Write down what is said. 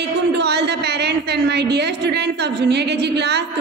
To all the parents and my dear students of junior KG class.